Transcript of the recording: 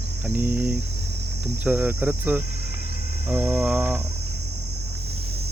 आणि तुमचं खरंच.